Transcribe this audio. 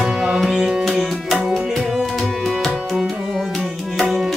আমি কি ভুলেও কোনোদিন।